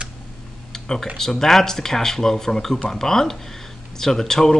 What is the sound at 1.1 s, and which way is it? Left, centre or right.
Speech, centre.